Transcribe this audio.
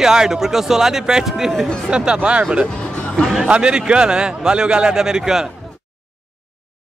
Árduo, porque eu sou lá de perto de Santa Bárbara. Americana, né? Valeu, galera da Americana.